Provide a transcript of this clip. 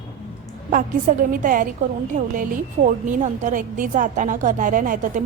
बाकी सगळे मी तयारी करून ठेवलेली. फोडणी नंतर अगदी जाताना करणार आहे, नाही तर ते.